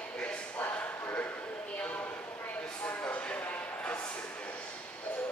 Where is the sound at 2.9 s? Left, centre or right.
Left.